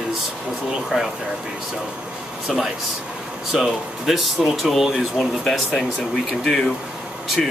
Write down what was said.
Is with a little cryotherapy, so some ice. So this little tool is one of the best things that we can do to